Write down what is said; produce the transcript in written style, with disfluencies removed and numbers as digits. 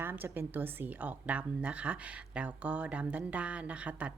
ด้ามจะเป็นตัวสีออกดำนะคะ แล้วก็ดำด้านๆนะคะ ตัด